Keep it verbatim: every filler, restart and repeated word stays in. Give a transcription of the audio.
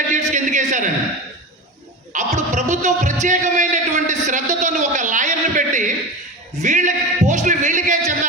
గ్రాడ్యుయేట్స్కి ఎందుకు వేశారని. అప్పుడు ప్రభుత్వం ప్రత్యేకమైనటువంటి శ్రద్ధతో ఒక లాయర్ని పెట్టి వీళ్ళ పోస్టులు వీళ్ళకే చెందాలి.